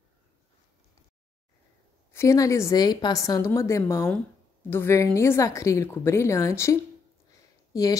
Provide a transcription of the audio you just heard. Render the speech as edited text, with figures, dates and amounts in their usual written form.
Finalizei passando uma demão do verniz acrílico brilhante e